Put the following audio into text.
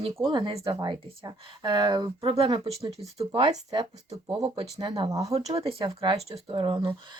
Ніколи не здавайтеся. Проблеми почнуть відступати, все поступово почне налагоджуватися в кращу сторону.